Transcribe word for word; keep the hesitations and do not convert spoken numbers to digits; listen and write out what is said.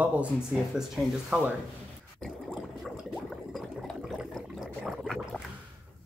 Bubbles and see if this changes color.